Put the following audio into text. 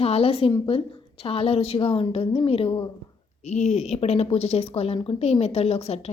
చాలా సింపుల్, చాలా రుచిగా ఉంటుంది. మీరు ఎప్పుడైనా పూజ చేసుకోవాలనుకుంటే ఈ మెథడ్లో ఒకసారి ట్రై.